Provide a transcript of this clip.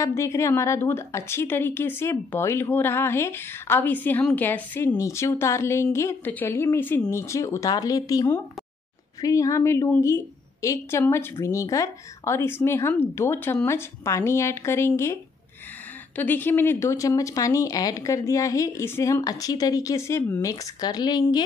आप देख रहे हैं हमारा दूध अच्छी तरीके से बॉईल हो रहा है। अब इसे हम गैस से नीचे उतार लेंगे। तो चलिए मैं इसे नीचे उतार लेती हूँ। फिर यहाँ मैं लूँगी 1 चम्मच विनीगर और इसमें हम 2 चम्मच पानी ऐड करेंगे। तो देखिए मैंने 2 चम्मच पानी ऐड कर दिया है। इसे हम अच्छी तरीके से मिक्स कर लेंगे।